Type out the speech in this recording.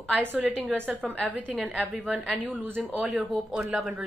Isolating yourself from everything and everyone, and you losing all your hope on love and